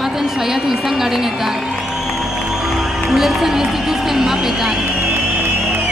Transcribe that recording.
Ematen saiatu izan garenetan. Ulertzen ez dituzten mapetan.